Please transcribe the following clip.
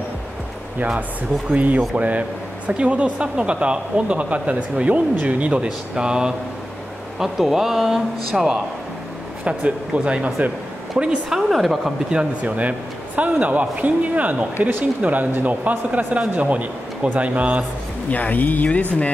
いやー、すごくいいよこれ。先ほどスタッフの方温度測ったんですけど42度でした。あとはシャワー2つございます。これにサウナあれば完璧なんですよね。サウナはフィンエアーのヘルシンキのラウンジのファーストクラスラウンジの方にございます。いや、いい湯ですね。